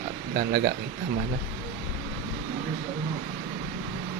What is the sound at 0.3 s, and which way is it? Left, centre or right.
Speech, right.